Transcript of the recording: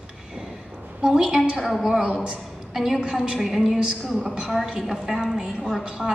When we enter a world, a new country, a new school, a party, a family, or a club,